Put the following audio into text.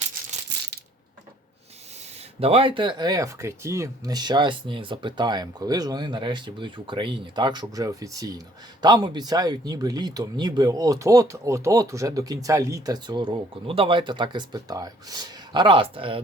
Давайте ефки, ті нещасні, запитаємо, коли ж вони нарешті будуть в Україні, так, щоб вже офіційно. Там обіцяють ніби літом, ніби от-от, от-от, уже до кінця літа цього року. Ну, давайте так і спитаю. Гаразд.